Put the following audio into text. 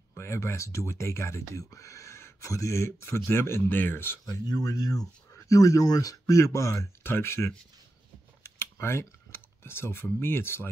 But everybody has to do what they got to do for them and theirs. Like you and you, you and yours, me and mine type shit. Right? So for me, it's like,